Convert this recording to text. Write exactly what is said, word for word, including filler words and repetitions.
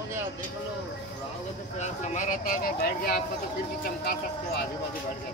हो गया, देख लो, आओगे तो समय रहता है, बैठ गया आपका तो फिर भी चमका सकते हो, आजू बाजू बैठ गया।